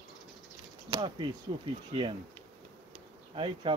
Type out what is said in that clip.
Va fi suficient. Aici.